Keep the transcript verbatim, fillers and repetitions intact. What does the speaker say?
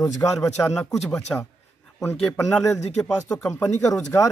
रोजगार बचा, ना कुछ बचा। उनके पन्नालाल जी के पास तो कंपनी का रोजगार।